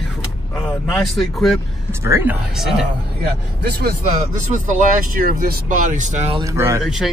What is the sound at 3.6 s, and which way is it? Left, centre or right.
Speech, right.